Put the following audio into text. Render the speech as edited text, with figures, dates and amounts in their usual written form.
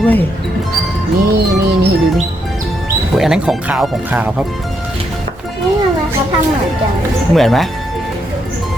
ด้วย นี่นี่นี่ดูดิ โอ้ยอันนั้นของคาวของคาวครับ นี่ทำไมเขาทำเหมือนกัน เหมือนไหม?